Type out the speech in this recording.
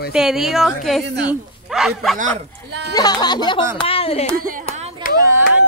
Te digo que sí. Y pelar. La madre. Alejandra, la